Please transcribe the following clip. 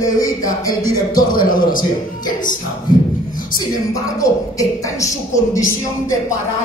Levita el director de la adoración? ¿Quién sabe? Sin embargo, está en su condición de parar.